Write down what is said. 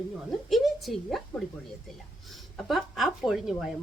വന്നു. ഇനി ചെയ്യുക, മുടി പൊഴിയത്തില്ല. അപ്പോൾ ആ പൊഴിഞ്ഞു പോയ.